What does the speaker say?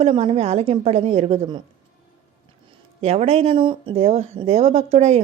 మనవి ఆలకింపడని ఎరుగుదుము. ఎవడైనను దేవభక్తుడై.